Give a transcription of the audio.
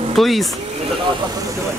Please.